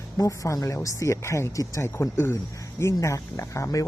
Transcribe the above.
เมื่อฟังแล้วเสียดแทงจิตใจคนอื่นยิ่งนักนะคะไม่